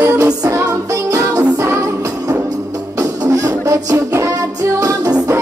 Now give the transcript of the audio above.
Be something of a sight, but you got to understand.